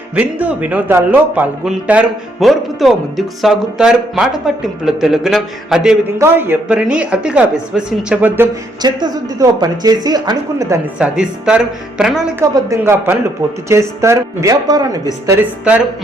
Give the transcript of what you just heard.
విందు వినోదాల్లో పాల్గొంటారు. ఓర్పుతో ముందుకు సాగుతారు. మాట పట్టింపులు తొలగున. అదేవిధంగా ఎవరిని అతిగా విశ్వసించవద్దు. చిత్తశుద్ధితో పనిచేసి అనుకున్న దాన్ని సాధిస్తారు. ప్రణాళికాబద్ధంగా పనులు పూర్తి చేస్తారు. వ్యాపారాన్ని విస్తరిస్తారు.